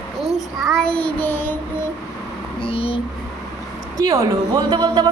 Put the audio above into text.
কি হলো বলতে বলতে আবার?